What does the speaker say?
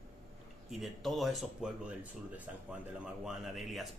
Y de todos esos pueblos del sur de San Juan de la Maguana, de Elias.